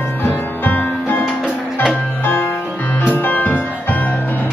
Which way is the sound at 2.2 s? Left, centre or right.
Left.